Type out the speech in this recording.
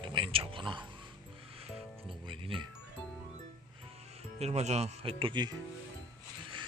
でもええんちゃうかな。この上にね。エルマちゃん、入っとき。